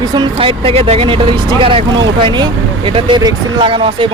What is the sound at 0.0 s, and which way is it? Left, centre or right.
Speech, centre.